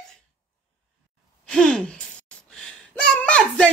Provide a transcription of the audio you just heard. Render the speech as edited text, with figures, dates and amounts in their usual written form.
Na mad dem.